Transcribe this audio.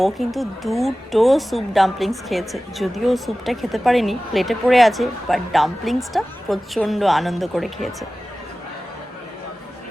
ও কিন্তু দুটো soup dumplings খেয়েছে, যদিও স্যুপটা খেতে পারেনি, প্লেটে পড়ে আছে, বাট ডাম্পলিংসটা প্রচণ্ড আনন্দ করে খেয়েছে।